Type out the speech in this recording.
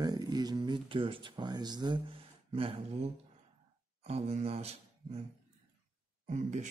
24 faizli məhlul alınar. Mən 15.